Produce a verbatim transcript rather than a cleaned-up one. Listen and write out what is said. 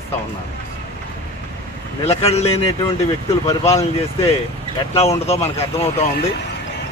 ఉన్నారు. నిలకడలేనటువంటి వ్యక్తులు పరిపాలన చేస్తే ఎట్లా ఉంటుందో మనకు అర్థమవుతా ఉంది.